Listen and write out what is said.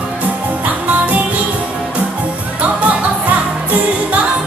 玉ねぎ、ごぼう、さつま。